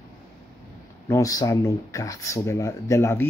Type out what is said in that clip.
Non sanno un cazzo della vita.